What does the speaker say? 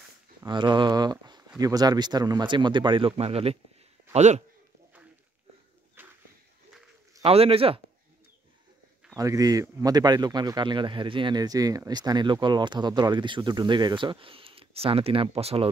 र यो बजार विस्तार हुनुमा चाहिँ मध्यपहाडी लोकमार्गले, हजुर आउँदैन रहेछ, अलिकति मध्यपहाडी लोकमार्गको कारणले गर्दाखेरि चाहिँ यहाँनिर चाहिँ स्थानीय लोकल अर्थतन्त्र अलिकति सुदृढ हुँदै गएको छ। सानातिना पसलहरू।